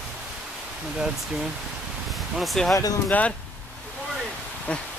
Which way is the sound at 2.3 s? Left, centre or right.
Centre.